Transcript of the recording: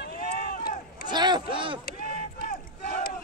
Save!